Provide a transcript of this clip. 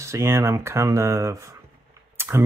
And I'm